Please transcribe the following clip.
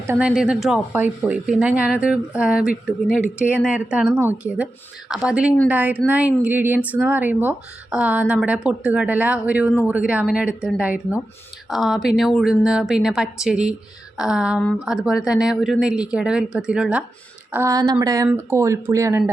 പെട്ടെന്ന് എന്റെ കയ്യിൽ നിന്ന് ഡ്രോപ്പായി പോയി. പിന്നെ ഞാനത് വിട്ടു. പിന്നെ എഡിറ്റ് ചെയ്യാൻ നേരത്താണ് നോക്കിയത്. അപ്പോൾ അതിലുണ്ടായിരുന്ന ഇൻഗ്രീഡിയൻസ് എന്ന് പറയുമ്പോൾ നമ്മുടെ പൊട്ടുകടല ഒരു 100 ഗ്രാമിനടുത്തുണ്ടായിരുന്നു. പിന്നെ ഉഴുന്ന്, പിന്നെ പച്ചരി, അതുപോലെ തന്നെ ഒരു നെല്ലിക്കയുടെ വലുപ്പത്തിലുള്ള നമ്മുടെ കോൽപ്പുളിയാണ്.